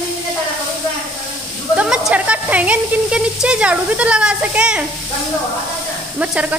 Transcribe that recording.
तो मच्छर काटेंगे इनके नीचे झाड़ू भी तो लगा सके। मच्छर।